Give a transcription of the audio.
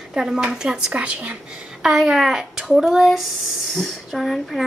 Got a mom with that scratchy him. I got Totilas, don't know how to pronounce.